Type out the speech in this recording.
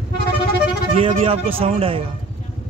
ये अभी आपको साउंड आएगा।